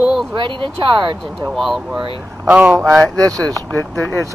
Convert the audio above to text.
Bulls ready to charge into a wall of worry. Oh, it's